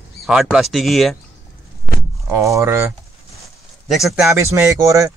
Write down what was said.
Hard plastic ही है। और देख सकते हैं आप इसमें एक और।